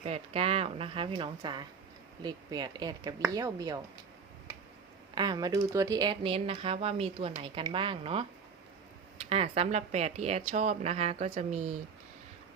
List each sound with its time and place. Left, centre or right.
0.0 s speech: right
5.1 s speech: centre
9.3 s speech: right